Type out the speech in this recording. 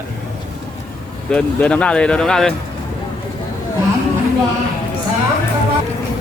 เดินเดินนำหน้าเลยเดินนำหน้าเลย 3 ธันวา 3 ธันวา